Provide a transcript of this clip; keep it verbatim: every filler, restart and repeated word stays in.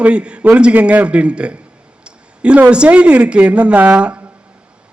போய் ஒளிஞ்சுக்கங்க அப்படின்ட்டு. இதுல ஒரு செய்தி இருக்கு, என்னன்னா.